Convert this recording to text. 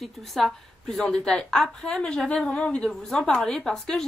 Tout ça plus en détail après, mais j'avais vraiment envie de vous en parler parce que j'ai